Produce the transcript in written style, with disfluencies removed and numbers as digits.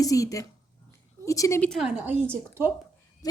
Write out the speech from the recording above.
Diziydi. İçine bir tane ayıcık top.